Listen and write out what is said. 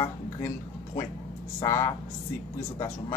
Grenn pwen. Sa a se prezantasyon.